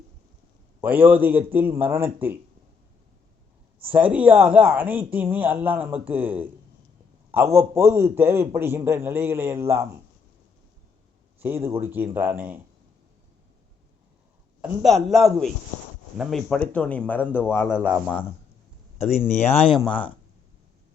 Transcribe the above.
வயோதிகத்தில், மரணத்தில் சரியாக அனைத்தையுமே அல்லாஹ் நமக்கு அவ்வப்போது தேவைப்படுகின்ற நிலைகளை எல்லாம் செய்து கொடுக்கின்றானே. அந்த அல்லாஹுவை, நம்மை படைத்தவனை மறந்து வாழலாமா? அது நியாயமா?